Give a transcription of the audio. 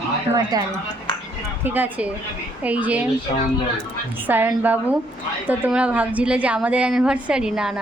Mutton, ঠিক আছে। এই যে সায়ন বাবু। তো তোমরা ভাবছিলে যে আমাদের অ্যানিভার্সারি, না না।